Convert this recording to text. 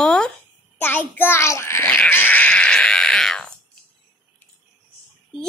Tiger.